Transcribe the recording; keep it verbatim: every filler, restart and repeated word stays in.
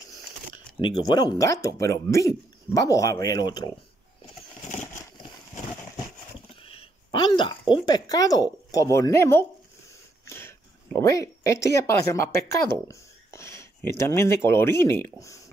Ni que fuera un gato, pero bien, vamos a ver el otro. Anda, un pescado, como Nemo. ¿Lo ves? Este ya parece más pescado. Y también de colorines.